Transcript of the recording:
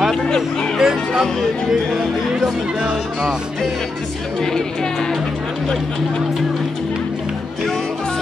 Eric jumped in, he ate on the ground. Oh.